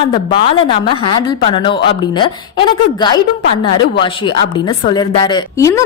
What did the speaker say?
அந்த பாலை நாம ஹேண்டில் பண்ணணும் அப்படின்னு எனக்கு கைடும் பண்ணாரு வாஷி அப்படின்னு சொல்லியிருந்தாரு. இந்த